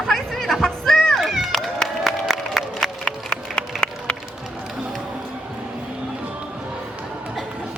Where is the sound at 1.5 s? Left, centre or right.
Centre.